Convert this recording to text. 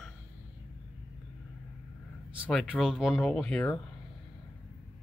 So I drilled one hole here.